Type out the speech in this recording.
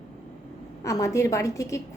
আমাদের বাড়ি থেকে।